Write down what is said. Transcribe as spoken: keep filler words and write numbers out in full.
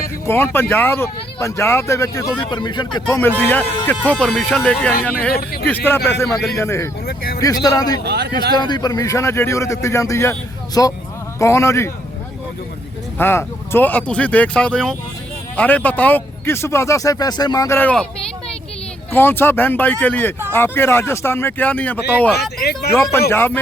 ਕੌਣ ਪੰਜਾਬ ਪੰਜਾਬ ਦੇ ਵਿੱਚ ਇਥੋਂ ਦੀ ਪਰਮਿਸ਼ਨ ਕਿੱਥੋਂ ਮਿਲਦੀ ਹੈ? ਕਿੱਥੋਂ ਪਰਮਿਸ਼ਨ ਲੈ ਕੇ ਆਈਆਂ ਨੇ ਇਹ? ਕਿਸ ਤਰ੍ਹਾਂ ਪੈਸੇ ਮੰਗ ਰਹੀਆਂ ਨੇ ਇਹ? ਕਿਸ ਤਰ੍ਹਾਂ ਦੀ ਕਿਸ ਤਰ੍ਹਾਂ ਦੀ ਪਰਮਿਸ਼ਨ ਹੈ ਜਿਹੜੀ ਉਰੇ ਦਿੱਤੀ ਜਾਂਦੀ ਹੈ? ਸੋ ਕੌਣ ਹੋ ਜੀ? ਹਾਂ, ਸੋ ਆ ਤੁਸੀਂ ਦੇਖ ਸਕਦੇ ਹੋ। अरे, बताओ, किस वजह से पैसे मांग रहे हो आप? बहन भाई के लिए। कौन सा बहन भाई के लिए? आपके राजस्थान में क्या नहीं है, बताओ आप, जो आप पंजाब में।